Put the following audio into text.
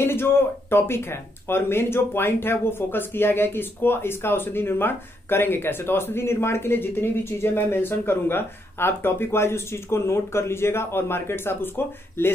Main जो topic है और मेन जो पॉइंट है वो फोकस किया गया कि इसका औषधि निर्माण करेंगे कैसे। तो औषधि निर्माण के लिए जितनी भी चीजें मैं मेंशन करूंगा आप टॉपिक वाइज उस चीज को नोट कर लीजिएगा और मार्केट से आप उसको ले।